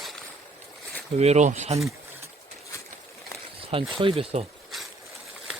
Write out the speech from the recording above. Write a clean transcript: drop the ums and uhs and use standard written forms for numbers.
의외로 산 초입에서.